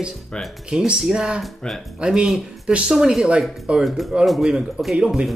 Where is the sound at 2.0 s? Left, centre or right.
Right.